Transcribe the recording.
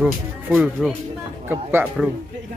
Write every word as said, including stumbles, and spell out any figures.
Bro, full bro, kebak bro.